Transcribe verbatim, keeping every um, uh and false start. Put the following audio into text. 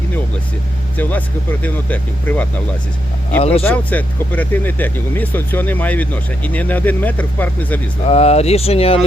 І не області. Це власність кооперативного технікуму, приватна власність. І Але продав це кооперативний технікум. Місто до цього не має відношення. І ні на один метр в парк не залізли. А рішення.